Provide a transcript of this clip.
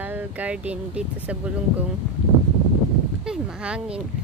Garden dito sa Bulunggong. Ay, mahangin.